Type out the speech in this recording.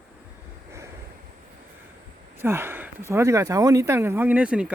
자, 도라지가 자원이 있다는 걸 확인했으니까.